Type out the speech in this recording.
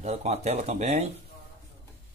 Com a tela também.